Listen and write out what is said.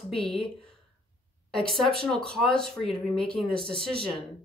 Be exceptional cause for you to be making this decision.